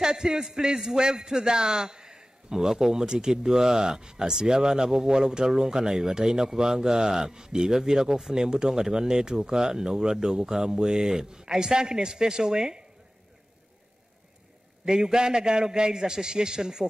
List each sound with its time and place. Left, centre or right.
0.0 s speech: right
14.9 s speech: right